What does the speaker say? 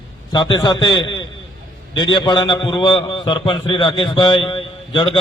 સાથે સાથે ડેડિયાપાડાના પૂર્વ સરપંચ શ્રી રાકેશભાઈ જળગાંવ.